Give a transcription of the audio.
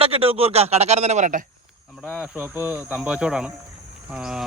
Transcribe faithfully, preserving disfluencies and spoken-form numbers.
കിട്ടും കൂർക്ക? കടക്കാരൻ തന്നെ പറയട്ടെ. നമ്മുടെ ഷോപ്പ് തമ്പവച്ചോടാണ്.